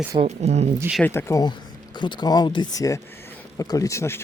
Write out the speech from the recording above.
Dzisiaj taką krótką audycję okolicznościową.